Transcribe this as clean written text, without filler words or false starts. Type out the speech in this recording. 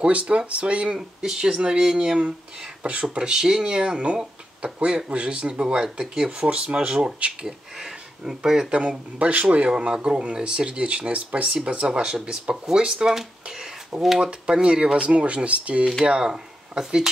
Своим исчезновением. Прошу прощения, но такое в жизни бывает, такие форс-мажорчики. Поэтому большое вам огромное сердечное спасибо за ваше беспокойство. Вот, по мере возможности я отвечаю.